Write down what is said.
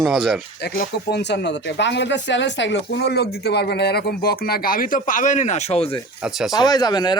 হাজার। 1,55,000 টাকা। বাংলাদেশ চ্যালেঞ্জ থাকলো, কোনো লোক দিতে পারবে না এরকম বকনা গাভী তো পাবেনই না সহজে। আচ্ছা আচ্ছা। পাওয়াই যাবে না।